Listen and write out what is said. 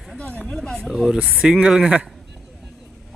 ஒரு சிங்கிளுங்க.